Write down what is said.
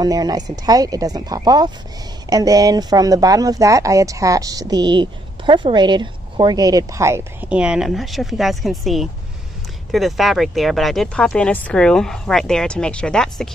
On there nice and tight, it doesn't pop off. And then from the bottom of that, I attached the perforated corrugated pipe. And I'm not sure if you guys can see through the fabric there, but I did pop in a screw right there to make sure that's secure.